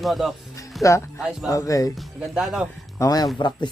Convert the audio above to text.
Mo, Doc. Ha? Ayos ba? Okay. Ganda, no? Mamaya, practice.